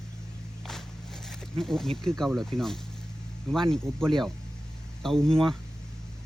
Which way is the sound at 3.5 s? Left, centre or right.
Centre.